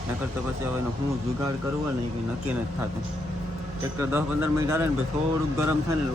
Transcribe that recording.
નકર તો પછી હવે એનો હું જુગાડ કરવો ને એ કંઈ નક્કી નથી થતું. ટ્રેક્ટર 10-15 મિનિટ હાલે ને પછી થોડુંક ગરમ થાય ને.